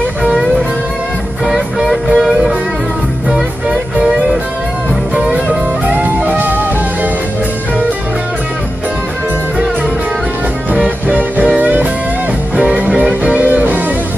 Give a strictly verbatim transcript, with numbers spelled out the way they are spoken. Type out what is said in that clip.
(no speech)